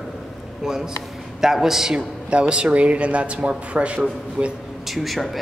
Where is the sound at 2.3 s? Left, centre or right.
Right.